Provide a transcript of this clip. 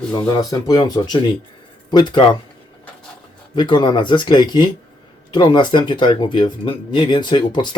Wygląda następująco, czyli płytka wykonana ze sklejki, którą następnie, tak jak mówię, mniej więcej u podstawy.